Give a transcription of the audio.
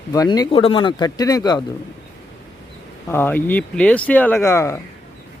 ఇవన్నీ కూడా మనం కట్టినే కాదు, ఈ ప్లేసే అలాగా.